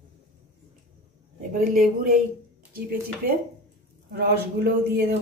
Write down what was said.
এবারে লেবুর এই চিপে চিপে রসগুলোও দিয়ে দেবো।